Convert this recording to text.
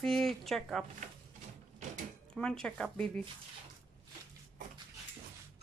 Check up. Come on, check up, baby.